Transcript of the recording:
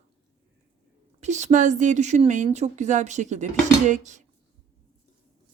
Pişmez diye düşünmeyin. Çok güzel bir şekilde pişecek.